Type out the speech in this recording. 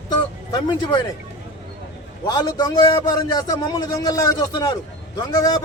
స్తంభించిపోయినాయి. వాళ్ళు దొంగ వ్యాపారం చేస్తే మమ్మల్ని దొంగల్లాగా చూస్తున్నారు. దొంగ వ్యాపారం.